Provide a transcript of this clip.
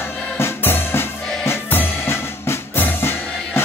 (no speech)